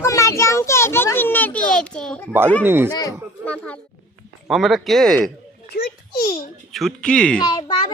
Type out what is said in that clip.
মাজামকে এটা কিনে দিয়েছে। বাজে জিনিস তো। না, ভালো। মামা, এটা কে? ছুটকি। ছুটকি। হ্যাঁ বাবা।